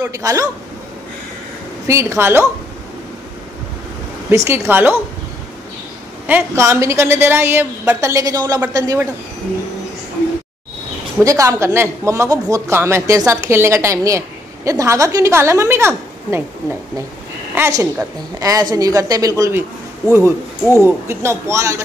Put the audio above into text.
रोटी खा लो, फीड खा लो, बिस्किट खा लो। है काम भी नहीं करने दे रहा ये। बर्तन लेके जाऊँ, बर्तन दिए बेटा, मुझे काम करना है। मम्मा को बहुत काम है, तेरे साथ खेलने का टाइम नहीं है। ये धागा क्यों निकाला है मम्मी का? नहीं नहीं नहीं, ऐसे नहीं करते, ऐसे नहीं करते बिल्कुल भी। ओए होए ओहो, कितना प्यारा।